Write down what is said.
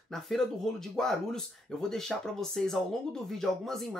Na Feira do Rolo de Guarulhos. Eu vou deixar para vocês ao longo do vídeo algumas imagens.